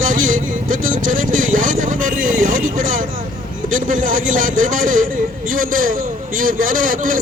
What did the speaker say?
ಹಾಗಾಗಿ ಪ್ರತಿಯೊಂದು ಚರಂಡಿ ಯಾವುದನ್ನು ನೋಡ್ರಿ, ಯಾವುದು ಕೂಡ ನಿರ್ಮೂಲನೆ ಆಗಿಲ್ಲ. ದಯಮಾಡಿ ಈ ಮಾನವ ಹಕ್ಕುಗಳ.